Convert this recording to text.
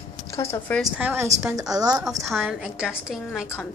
Because the first time I spent a lot of time adjusting my computer.